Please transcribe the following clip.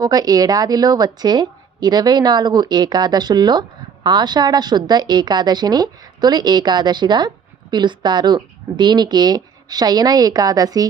ఒక ఏడాదిలో వచ్చే 24 ఏకాదశుల్లో ఆషాఢ శుద్ధ ఏకాదశిని తొలి ఏకాదశిగా పిలుస్తారు. దీనికే శయన ఏకాదశి.